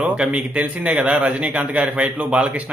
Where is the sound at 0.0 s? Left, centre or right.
Right.